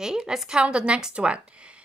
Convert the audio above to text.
Okay, let's count the next one.